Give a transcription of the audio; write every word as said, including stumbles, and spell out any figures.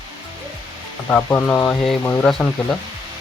आता आपण हे मयुरासन केलं.